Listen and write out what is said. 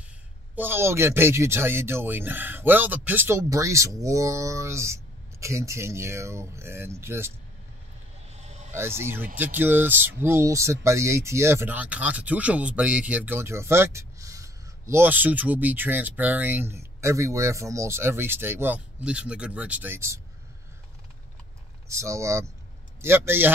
Well, hello again, Patriots. How you doing? Well, the pistol brace wars continue, and just as these ridiculous rules set by the ATF and unconstitutional rules by the ATF go into effect, lawsuits will be transpiring everywhere from almost every state. Well, at least from the good red states. So, yep, there you have